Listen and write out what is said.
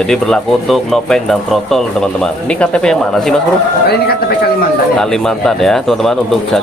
Jadi berlaku untuk nopeng dan trotol teman-teman. Ini KTP yang mana sih Mas Bro? Ini KTP Kalimantan ya. Kalimantan ya teman-teman. Untuk